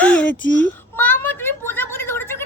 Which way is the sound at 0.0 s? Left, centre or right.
Centre.